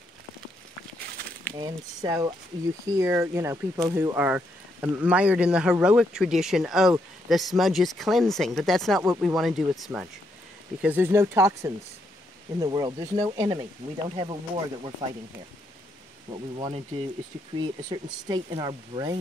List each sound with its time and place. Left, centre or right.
1.0 s a sound: right
1.6 s speech: centre
16.5 s speech: centre